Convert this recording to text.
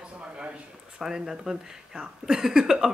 Was war denn da drin? Ja.